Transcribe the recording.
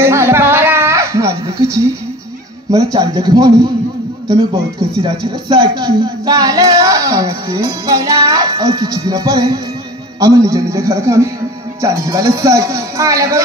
ମୁଁ ଆଜି ଦେଖୁଛି ମୋର ଚାରିଯାକ ଭଉଣୀ ତମେ ବହୁତ ଖୁସିରେ ଅଛ ସାକ୍ଷୀ। ସମସ୍ତେ ଆଉ କିଛି ଦିନ ପରେ ଆମେ ନିଜ ନିଜ ଘରକୁ ଆମେ ଚାଲିଯିବା ସାକ୍ଷୀ।